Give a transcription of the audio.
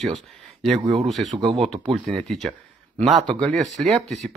Jeigu jau rusai sugalvotų pulti netyčia. NATO galės slėptis.